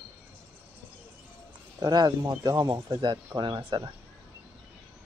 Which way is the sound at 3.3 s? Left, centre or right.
Right.